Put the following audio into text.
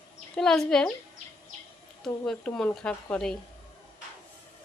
চলে আসবে, তবু একটু মন খারাপ করেই।